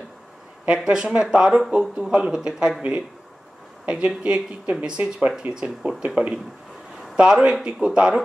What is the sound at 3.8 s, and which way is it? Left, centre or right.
Speech, right.